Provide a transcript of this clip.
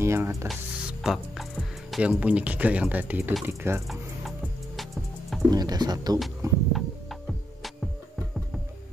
Yang atas bak yang punya giga yang tadi itu 3, ini ada satu.